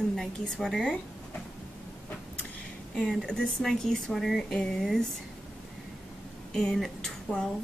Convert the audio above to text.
Nike sweater, and this Nike sweater is in 12.